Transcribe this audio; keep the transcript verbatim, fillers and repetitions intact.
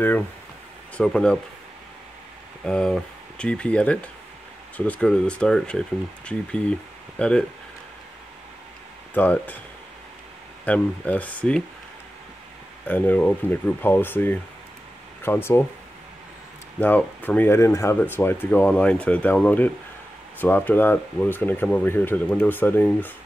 Do is open up uh, G P edit. So just go to the start, type in G P edit dot M S C, and it will open the group policy console. Now, for me, I didn't have it, so I had to go online to download it. So after that, we're just gonna come over here to the Windows settings.